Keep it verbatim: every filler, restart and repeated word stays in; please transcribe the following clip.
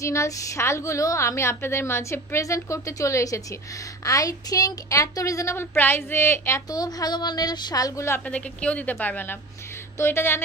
Original শালগুলো আমি আপনাদের মাঝে প্রেজেন্ট করতে চলে এসেছি। I think এত রিজনেবল প্রাইসে এত ভালো মানের শালগুলো আপনাদেরকে কেউ দিতে পারবে না। তো এটা জানেন।